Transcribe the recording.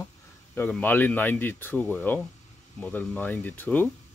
여기 말린 92고요. 모델 92.